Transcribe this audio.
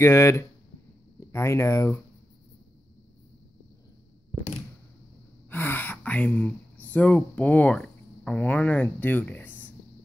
Good. I know. I'm so bored. I wanna do this.